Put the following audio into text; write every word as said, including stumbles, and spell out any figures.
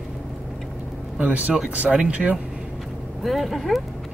Are they still exciting to you? Mm-hmm.